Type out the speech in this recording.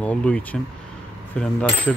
Olduğu için frende aşırı.